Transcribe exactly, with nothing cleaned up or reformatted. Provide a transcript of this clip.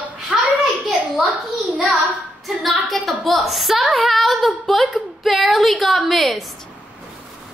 How did I get lucky enough to not get the book? Somehow the book barely got missed.